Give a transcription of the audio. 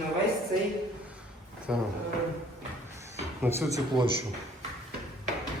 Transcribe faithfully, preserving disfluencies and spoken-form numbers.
На весь цей Так. е, На всю цю площу.